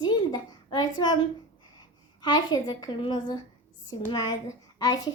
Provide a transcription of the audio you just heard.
Değil de öğretmen herkese kırmızı sim verdi. Erkek.